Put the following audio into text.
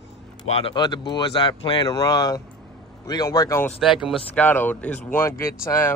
While the other boys out playing around, we gonna work on stacking Moscato. This one good time.